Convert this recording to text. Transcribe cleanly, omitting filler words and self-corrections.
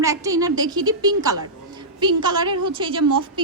আমরা একটা ইনার দেখিয়ে দিই, pink colour. Pink কালারের হচ্ছে এই যে মফ।